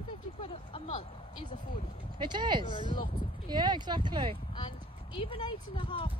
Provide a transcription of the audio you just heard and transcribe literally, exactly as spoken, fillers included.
fifty quid a month is affordable. It is. For a lot of people. Yeah, exactly. And even eight and a half.